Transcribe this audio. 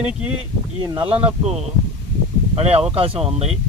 దీనికి ఈ నల్లనక్కు పడే అవకాశం ఉంది.